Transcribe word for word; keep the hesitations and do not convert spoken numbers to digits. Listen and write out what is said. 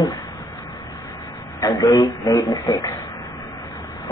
And they made mistakes.